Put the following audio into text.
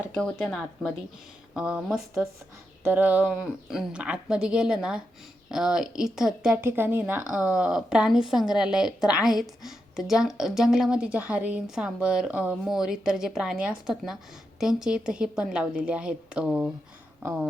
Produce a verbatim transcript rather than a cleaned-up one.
सारख्या होत्या ना आतमध्ये, मस्तच. तर आतमध्ये गेलं ना इथं त्या ठिकाणी ना प्राणी संग्रहालय तर आहेच. तर जंग जंगलामध्ये जे हरीण, सांबर, मोर इतर जे प्राणी असतात ना, त्यांचे इथं हे पण लावलेले आहेत.